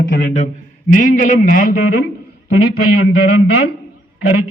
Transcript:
வேண்டும். நீங்களும் நாள்தோறும் துணிப்பையுடன் தான் கடைக்கு.